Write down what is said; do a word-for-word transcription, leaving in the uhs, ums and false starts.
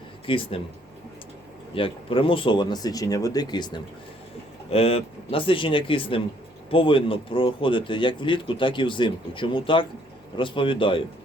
Киснем, як примусове насичення води киснем. Е, насичення киснем повинно проходити як влітку, так і взимку. Чому так? Розповідаю.